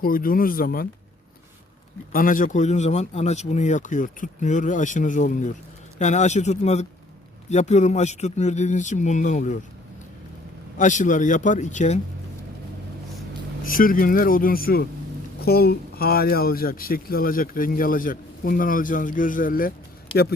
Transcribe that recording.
Koyduğunuz zaman, anaca koyduğunuz zaman anaç bunu yakıyor, tutmuyor ve aşınız olmuyor. Yani aşı tutmadık, yapıyorum aşı tutmuyor dediğiniz için bundan oluyor. Aşıları yapar iken sürgünler odunsu kol hali alacak, şekli alacak, rengi alacak. Bundan alacağınız gözlerle yapacak.